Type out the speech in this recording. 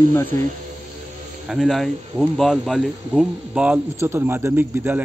दिनमा चाहिँ हामीलाई घुम बाल उच्चतर माध्यमिक विद्यालय।